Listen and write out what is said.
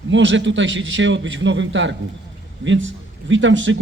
Może tutaj się dzisiaj odbyć w Nowym Targu. Więc witam szczególnie.